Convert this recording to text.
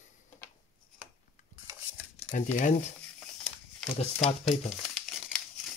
And the end for the start paper.